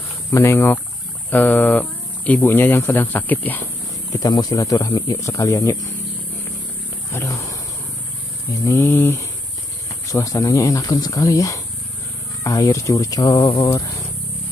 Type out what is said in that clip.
Menengok ibunya yang sedang sakit ya. Kita mau silaturahmi yuk sekalian yuk. Aduh, ini suasananya enakan sekali ya. Air curcor.